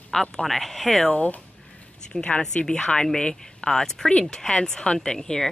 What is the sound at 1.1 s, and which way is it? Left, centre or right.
A woman's voice, left.